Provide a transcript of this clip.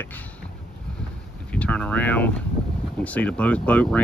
If you turn around, you can see the both boat